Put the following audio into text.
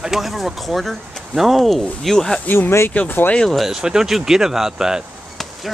I don't have a recorder? No, you make a playlist. What don't you get about that?